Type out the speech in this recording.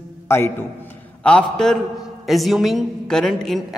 I2. After assuming current in